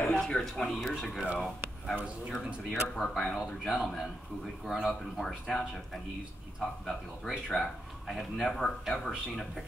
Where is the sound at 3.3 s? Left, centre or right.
Centre.